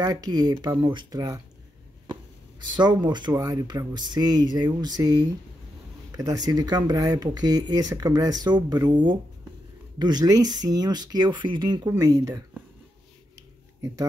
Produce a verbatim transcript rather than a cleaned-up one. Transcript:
Aqui é para mostrar só o mostruário para vocês, aí eu usei um pedacinho de cambraia, porque essa cambraia sobrou dos lencinhos que eu fiz de encomenda. Então,